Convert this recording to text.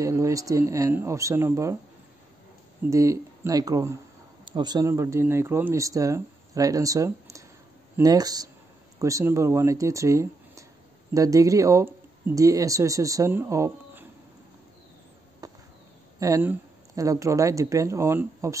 Alloy steel, and option number D, nichrome. Option number D, nichrome is the right answer. Next, question number 183. The degree of dissociation of an electrolyte depends on option.